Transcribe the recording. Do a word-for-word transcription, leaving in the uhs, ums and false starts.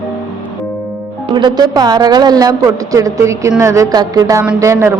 ഇവിടുത്തെ പാറകളെല്ലാം പൊട്ടിച്ചെടുത്തിരിക്കുന്നത് കക്കി ഡാമിന്റെ നിർമ്മാണ.